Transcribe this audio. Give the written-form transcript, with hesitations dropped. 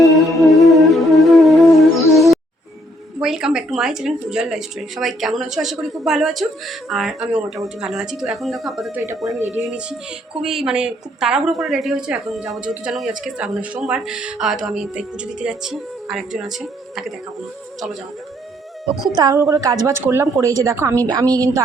Welcome back to my channel পূজার life story. সবাই কেমন আছো? আশা করি খুব ভালো আছো, আর আমিও মোটামুটি ভালো আছি। তো এখন দেখো আপাতত এটা পরে আমি রেডি হয়ে নিয়েছি। খুবই মানে খুব তাড়াহুড়ো করে রেডি হয়েছে। এখন যাবো, যেহেতু জানো আজকে শ্রাবণের সোমবার, তো আমি তাই পুজো দিতে যাচ্ছি। আর একজন আছে, তাকে দেখাবো না, চলো যাওয়া যাক। খুব তাড়াহুড়ো করে কাজ বাজ করলাম, করে এই যে দেখো আমি কিন্তু।